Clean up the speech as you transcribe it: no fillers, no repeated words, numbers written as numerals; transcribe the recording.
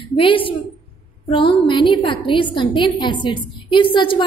Waste from many factories contain acids. If such